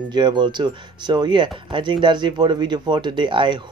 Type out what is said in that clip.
Enjoyable too. So yeah, I think that's it for the video for today. I